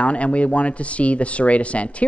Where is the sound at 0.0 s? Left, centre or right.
Left.